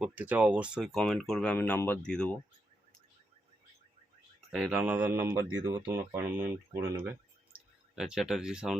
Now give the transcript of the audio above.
করতে চাও অবশ্যই কমেন্ট করবে, আমি নাম্বার দিয়ে দেবো। এই রানাদার নাম্বার দিয়ে দেবো, তোমরা কমেন্ট করে নেবে। চ্যাটার্জি সাউন্ড।